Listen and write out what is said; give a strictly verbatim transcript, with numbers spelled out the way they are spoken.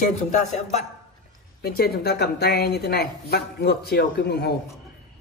Trên chúng ta sẽ vặn, bên trên chúng ta cầm tay như thế này, vặn ngược chiều kim đồng hồ.